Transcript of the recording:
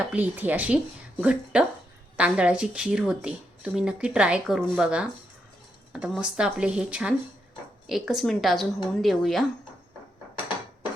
आपली इथे अशी घट्ट तांदळाची खीर होते. तुम्ही नक्की ट्राय करून बघा. आता मस्त आपले हे छान एकच मिनटं अजून होऊन देऊया.